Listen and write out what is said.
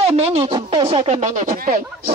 美女准备，帅哥美女准备。